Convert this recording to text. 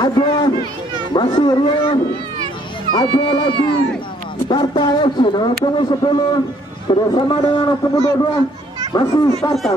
Ada masih Rio, ada lagi Sparta FC nomor punggung 10 kerjasama dengan nomor punggung 22, masih Sparta.